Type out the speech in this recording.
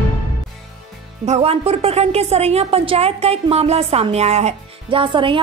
भगवानपुर प्रखंड के सरैया पंचायत का एक मामला सामने आया है, जहां सरैया